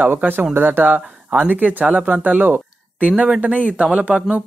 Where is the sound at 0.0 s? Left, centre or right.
Right.